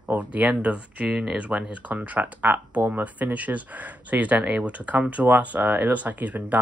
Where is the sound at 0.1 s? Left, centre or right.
Right.